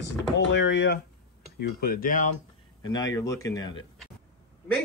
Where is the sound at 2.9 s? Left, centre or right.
Centre.